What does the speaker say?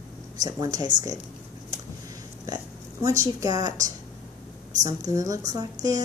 Except one tastes good. But once you've got something that looks like this,